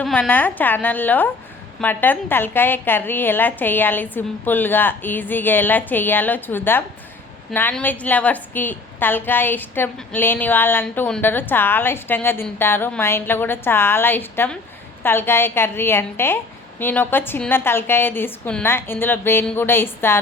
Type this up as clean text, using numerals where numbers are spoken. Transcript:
మన ఛానల్లో మటన్ తలకాయ కర్రీ ఎలా చేయాలి, సింపుల్గా ఈజీగా ఎలా చేయాలో చూద్దాం. నాన్ వెజ్ లవర్స్కి తలకాయ ఇష్టం లేని వాళ్ళంటూ ఉండరు, చాలా ఇష్టంగా తింటారు. మా ఇంట్లో కూడా చాలా ఇష్టం తలకాయ కర్రీ అంటే. నేను ఒక చిన్న తలకాయ తీసుకున్నా, ఇందులో బ్రెయిన్ కూడా ఇస్తారు.